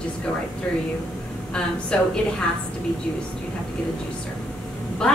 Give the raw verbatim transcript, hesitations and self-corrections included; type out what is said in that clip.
Just go right through you. Um, so it has to be juiced. You'd have to get a juicer. But